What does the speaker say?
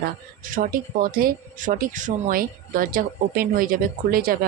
সঠিক পথে সঠিক সময়ে দরজা ওপেন হয়ে যাবে, খুলে যাবে।